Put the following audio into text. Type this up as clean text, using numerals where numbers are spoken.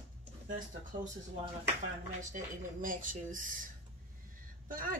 That's the closest one I can find to match that, and it matches the eye.